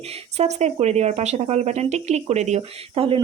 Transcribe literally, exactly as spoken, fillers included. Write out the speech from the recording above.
Subscribe করে দিও আর পাশে থাকা অল বাটনটি ক্লিক করে দিও, তাহলে।